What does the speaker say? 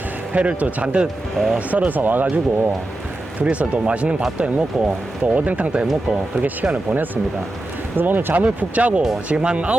회를 또 잔뜩 썰어서 와가지고 둘이서 또 맛있는 밥도 해먹고 또 오뎅탕도 해먹고 그렇게 시간을 보냈습니다. 그래서 오늘 잠을 푹 자고 지금 한